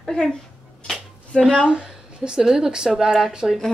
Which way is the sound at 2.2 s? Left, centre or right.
Centre.